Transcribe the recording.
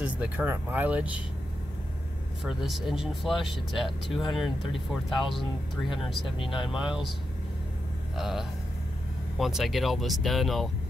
This is the current mileage for this engine flush. It's at 234,379 miles. Once I get all this done, I'll